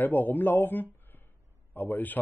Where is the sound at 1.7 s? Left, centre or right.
Centre.